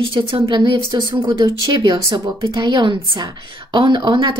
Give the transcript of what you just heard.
Co on planuje w stosunku do Ciebie, osoba pytająca. On, ona to